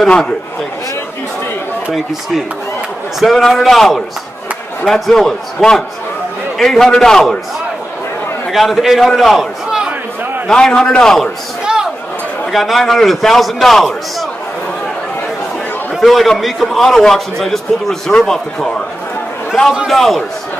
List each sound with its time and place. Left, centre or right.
0.0 s a man's voice: centre
3.2 s a man's voice: centre
8.5 s a man's voice: centre
10.5 s a man's voice: centre
11.6 s a sound: centre
12.5 s a man's voice: centre
16.0 s a man's voice: centre
19.9 s a man's voice: centre